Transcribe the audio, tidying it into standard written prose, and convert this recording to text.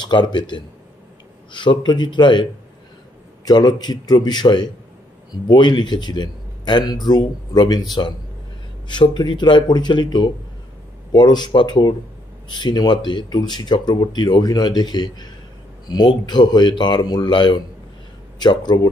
Oscar পেতেন। সত্যজিৎ রায়ের চলচ্চিত্র বিষয়ে বই লিখেছিলেন অ্যান্ড্রু রবিনসন। সত্যজিৎ রায় পরিচালিত পরশপাথর সিনেমাতে তুলসী চক্রবর্তীর অভিনয় দেখে মুগ্ধ হয়ে তাঁর মূল্যায়ন। চক্রবর্তী।